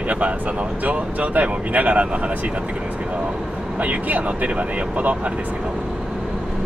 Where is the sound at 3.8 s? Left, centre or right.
Right.